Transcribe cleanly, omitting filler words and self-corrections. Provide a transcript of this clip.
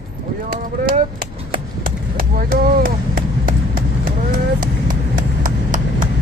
おいよ、頑張れ。ファイト。頑張れ。